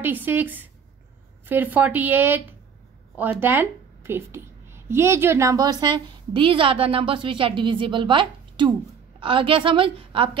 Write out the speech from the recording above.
46, फिर 48 और then 50। ये जो नंबर्स हैं, these are the numbers which are divisible by 2। आ गया समझ? आप।